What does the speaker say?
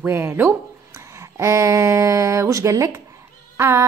والو. واش قال لك؟